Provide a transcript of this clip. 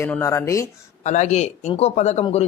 చేయనున్నారండి. అలాగే ఇంకో పథకం గురించి.